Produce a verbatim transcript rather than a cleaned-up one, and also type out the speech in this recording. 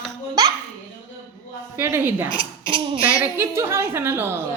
পেটে হিডা তাই কিচ্ছু খাওয়াইছে না লো।